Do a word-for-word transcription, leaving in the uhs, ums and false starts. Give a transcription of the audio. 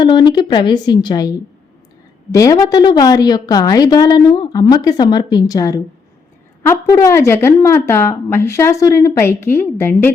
లోనికి ప్రవేశించాయి. దేవతలు వారి యొక్క ఆయుధాలను అమ్మకి సమర్పించారు. అప్పుడు ఆ జగన్మాత మహిషాసురుని పైకి దండె.